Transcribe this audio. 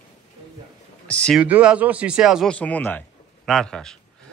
32 000, 33 000 сомонай нархаш.